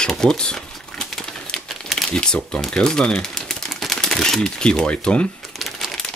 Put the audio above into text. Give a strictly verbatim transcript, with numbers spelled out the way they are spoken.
Sokot. Itt szoktam kezdeni, és így kihajtom.